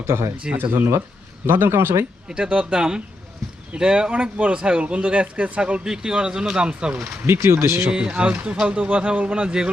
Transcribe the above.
হয়। আচ্ছা, ধন্যবাদ। দরদাম কেমন আছে ভাই? এটা দরদাম, এটা অনেক বড় ছাগল, কিন্তু আজকে ছাগল বিক্রি করার জন্য দাম চাবো। বিক্রির উদ্দেশ্যে সব কিছু। আলতু ফালতু কথা বলবো না, যেগুলো।